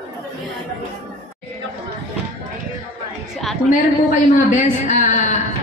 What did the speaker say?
Kung meron po kayong mga best